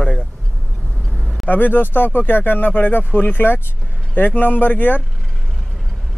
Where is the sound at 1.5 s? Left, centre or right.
Left.